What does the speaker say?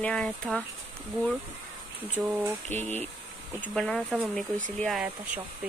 आया था गुड़, जो कि कुछ बनाना था मम्मी को, इसलिए आया था शॉप पे।